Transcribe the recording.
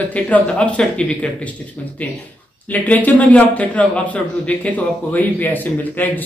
Theatre of the absurd की भी characteristics मिलते हैं। लिटरेचर में भी आप theatre of absurd देखें तो आपको वही भी ऐसे मिलता है।